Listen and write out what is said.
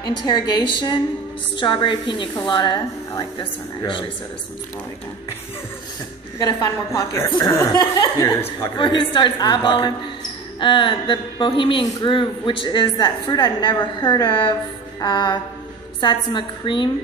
Interrogation, strawberry pina colada. I like this one actually, so this one's probably gone. We got to find more pockets. Here, there's a pocket. Before he starts eyeballing. The Bohemian Grove, which is that fruit I'd never heard of. Satsuma cream.